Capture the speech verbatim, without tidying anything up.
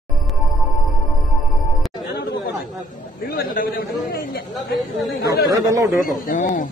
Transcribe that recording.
അത്രയും വെള്ളമുണ്ട് കേട്ടോ.